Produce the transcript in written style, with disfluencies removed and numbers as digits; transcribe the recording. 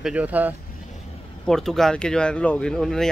पे जो था पुर्तगाल के जो है लोग, उन्होंने।